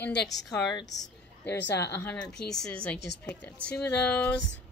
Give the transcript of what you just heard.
Index cards. There's 100 pieces. I just picked up two of those.